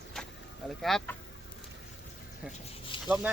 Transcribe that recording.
มาเลยครับ รอบหน้า